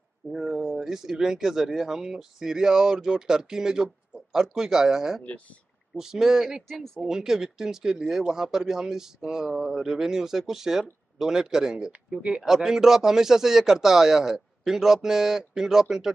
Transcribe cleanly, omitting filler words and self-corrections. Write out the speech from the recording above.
इस इवेंट के ज़रिए हम सीरिया और जो टर्की में जो अर्थक्वेक आया है, उसमें उनके विक्टिम्स के लिए वहाँ पर भी हम इस रेवेन्यू से कुछ शेयर डोनेट करेंगे। क्योंकि और पिंक ड्रॉप हमेशा से ये करता आया है। Pink drop.